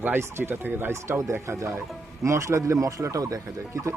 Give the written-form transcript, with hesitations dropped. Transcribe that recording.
Rice যেটা থাকে রাইসটাও দেখা যায়, মশলা দিলে মশলাটাও দেখা যায়। কিন্তু।